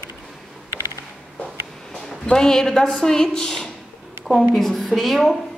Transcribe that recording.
Banheiro da suíte, com piso frio.